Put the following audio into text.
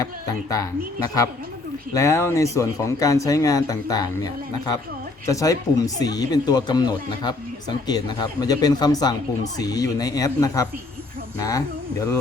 ต่างๆนะครับ แล้วในส่วนของการใช้งานต่างๆเนี่ยนะครับ จะใช้ปุ่มสีเป็นตัวกำหนดนะครับ สังเกตนะครับ มันจะเป็นคำสั่งปุ่มสีอยู่ในแอปนะครับ นะเดี๋ยว